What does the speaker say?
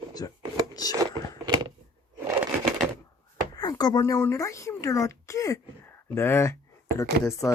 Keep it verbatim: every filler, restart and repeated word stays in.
자, 자. 한꺼번에 오느라 힘들었지? 네, 그렇게 됐어요.